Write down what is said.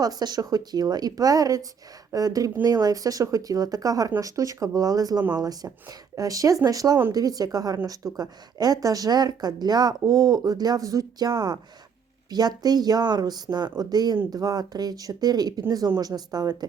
Все, що хотіла. І перець дрібнила, і все, що хотіла. Така гарна штучка була, але зламалася. Ще знайшла вам, дивіться, яка гарна штука. Етажерка для взуття. П'ятиярусна. 1, 2, 3, 4, і під низом можна ставити.